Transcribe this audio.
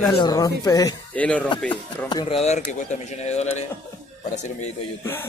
Lo rompe. Y ahí lo rompí. Rompí un radar que cuesta millones de dólares para hacer un videito de YouTube.